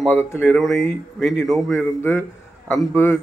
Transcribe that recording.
மாதத்தில் இறைவனை வேண்டி நோன்பு இருந்து அன்பு.